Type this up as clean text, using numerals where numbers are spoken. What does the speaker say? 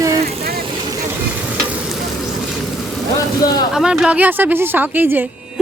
আমার ব্লগে আসার বেশি শখ এই যে।